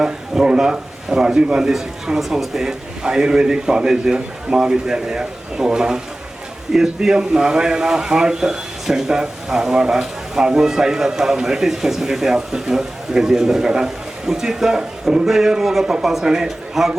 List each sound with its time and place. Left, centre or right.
0.0 s a man's voice: centre